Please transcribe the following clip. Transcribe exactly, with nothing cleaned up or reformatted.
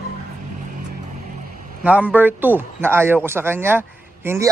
Number two na ayaw ko sa kanya, hindi.